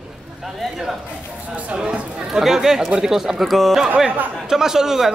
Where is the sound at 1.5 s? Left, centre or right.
Right.